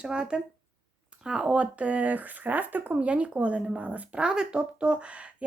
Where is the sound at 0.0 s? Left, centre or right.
Centre; by 3.0 s right.